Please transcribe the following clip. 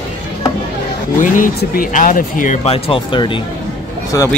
We need to be out of here by 12:30 so that we